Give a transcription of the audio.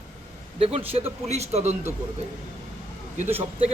দেখুন, সে তো পুলিশ তদন্ত করবে, কিন্তু সবথেকে